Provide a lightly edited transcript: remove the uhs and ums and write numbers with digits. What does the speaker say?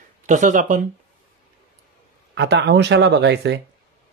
तसंच आपण आता अंशाला बघायचंय.